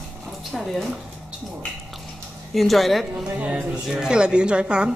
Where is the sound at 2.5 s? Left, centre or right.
Centre.